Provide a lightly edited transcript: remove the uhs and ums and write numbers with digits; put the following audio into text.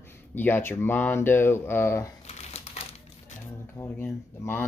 You got your Mondo, how is it called again? The